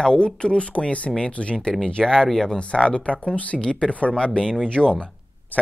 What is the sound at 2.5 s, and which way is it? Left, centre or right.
Speech, left.